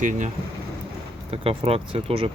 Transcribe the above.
Така фракція теж.